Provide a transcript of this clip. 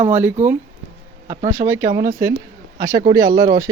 আসসালামু আলাইকুম। আপনারা সবাই কেমন আছেন? আশা করি আল্লাহর অশেষ।